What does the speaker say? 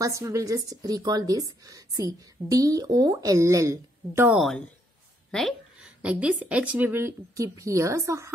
First we will just recall this. See, D-O-L-L, doll, right? Like this, H we will keep here. So